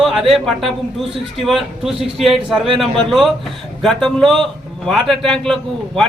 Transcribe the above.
అదే పట్టాభూమి 261, 268 సర్వే నంబర్లో గతంలో వాటర్ ట్యాంకులకు.